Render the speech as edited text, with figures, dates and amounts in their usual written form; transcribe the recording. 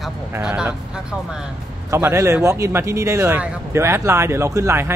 ครับผม ถ้าเข้ามา เข้ามาได้เลย walk in มาที่นี่ได้เลย ใช่ครับผม เดี๋ยว add ไลน์เดี๋ยวเราขึ้นไลน์ให้